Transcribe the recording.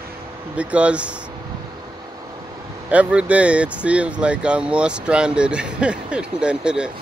Because every day it seems like I'm more stranded than